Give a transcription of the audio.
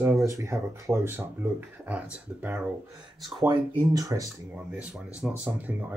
So as we have a close-up look at the barrel, it's quite an interesting one, this one. It's not something that I